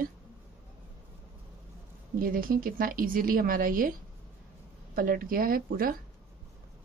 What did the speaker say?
ये देखें कितना इजीली हमारा ये पलट गया है पूरा।